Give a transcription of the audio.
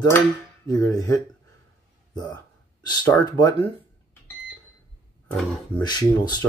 Done, you're going to hit the start button and the machine will start.